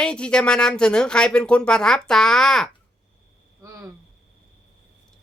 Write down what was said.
ที่จะมานำเสนอใครเป็นคนประทับตา อืม